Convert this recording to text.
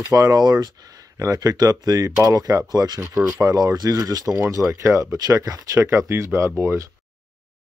$5, and I picked up the bottle cap collection for $5. These are just the ones that I kept, but check out these bad boys.